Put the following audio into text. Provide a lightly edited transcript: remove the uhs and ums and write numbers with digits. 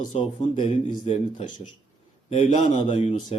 Tasavvufun derin izlerini taşır. Mevlana'dan Yunus.